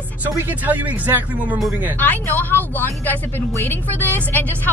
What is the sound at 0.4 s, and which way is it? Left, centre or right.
Speech, right.